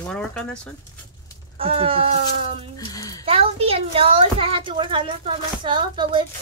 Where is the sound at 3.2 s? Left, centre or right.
Right.